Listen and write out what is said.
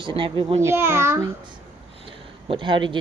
And everyone, your classmates? How did you